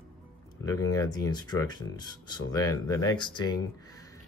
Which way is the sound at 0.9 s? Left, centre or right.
Centre.